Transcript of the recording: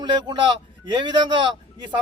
లేకుండా ఏ విధంగా ఈ